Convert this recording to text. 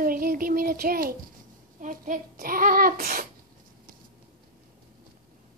Just give me the tray.